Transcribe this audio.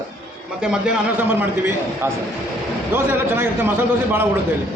ಮತ್ತು ಮಧ್ಯಾಹ್ನ ಅನ್ನ ಸಾಂಬಾರು ಮಾಡ್ತೀವಿ. ಹಾಂ ಸರ್. ದೋಸೆ ಎಲ್ಲ ಚೆನ್ನಾಗಿರುತ್ತೆ. ಮಸಾಲೆ ದೋಸೆ ಭಾಳ ಓಡುತ್ತೆ ಇಲ್ಲಿ.